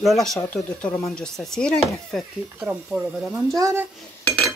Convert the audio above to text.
L'ho lasciato, ho detto lo mangio stasera, in effetti tra un po' lo vado a mangiare.